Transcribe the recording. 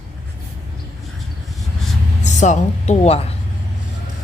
สองตัว